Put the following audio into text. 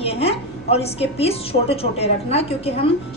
हैं और इसके पीस छोटे छोटे रखना, क्योंकि हम